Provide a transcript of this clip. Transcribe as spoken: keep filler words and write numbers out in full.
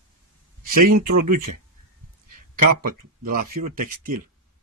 Se introduce capătul de la firul textil.